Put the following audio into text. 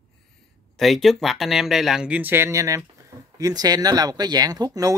Thì trước mặt anh em đây là Ginseng nha anh em. Ginseng nó là một cái dạng thuốc nuôi.